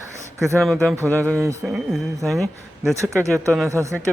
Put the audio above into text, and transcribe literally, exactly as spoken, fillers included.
그 사람에 대한 부정적인 인상이 내 착각이었다는 사실을.